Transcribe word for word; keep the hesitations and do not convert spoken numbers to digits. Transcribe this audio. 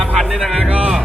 พันธ์เนี่ยนะฮะก็